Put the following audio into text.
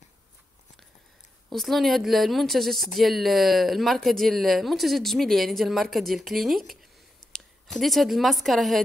وصلوني هاد المنتجات ديال الماركة ديال المنتجات التجميلية، يعني ديال الماركة ديال كلينيك. خديت هاد الماسكارا.